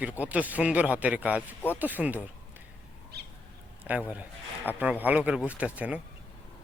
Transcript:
কত সুন্দর হাতের কাজ, কত সুন্দর একবারে। আপনারা ভালো করে বুঝতে পারছেন।